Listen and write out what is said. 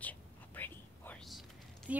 A pretty horse. The